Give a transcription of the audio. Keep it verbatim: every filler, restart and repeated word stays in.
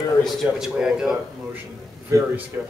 Very Which, which way I go. skeptical of that motion, very skeptical.